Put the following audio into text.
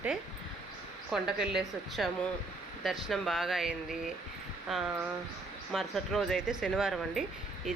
అంటే కొండకెళ్ళేసి వచ్చాము, దర్శనం బాగా అయింది. మరుసటి రోజు అయితే శనివారం అండి.